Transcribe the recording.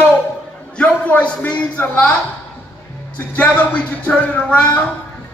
So your voice means a lot. Together we can turn it around.